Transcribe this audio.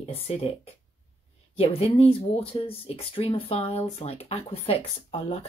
Acidic. Yet within these waters, extremophiles like Aquifex